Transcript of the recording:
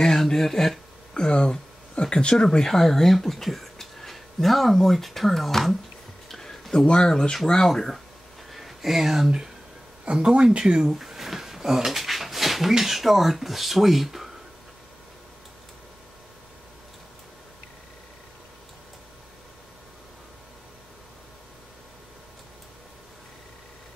And at a considerably higher amplitude. Now I'm going to turn on the wireless router, and I'm going to restart the sweep.